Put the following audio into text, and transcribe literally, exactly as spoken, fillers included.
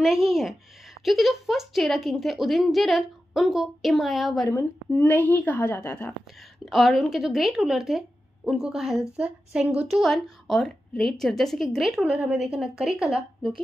नहीं है, क्योंकि जो फर्स्ट चेरा किंग थे उदिन जेरल, उनको इमाया वर्मन नहीं कहा जाता था और उनके जो ग्रेट रूलर थे उनको कहा जाता था सेंगोटुअन और रेड चेर। जैसे कि ग्रेट रूलर हमने देखा ना करिकला, जो कि।